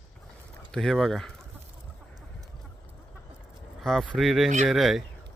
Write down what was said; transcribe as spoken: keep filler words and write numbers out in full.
तर हे बघा, हा free range area आहे.